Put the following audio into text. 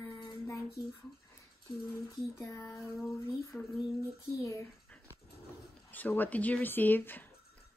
And thank you to Tita Rovi for bringing it here. So what did you receive?